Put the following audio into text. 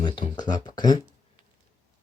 Tą klapkę.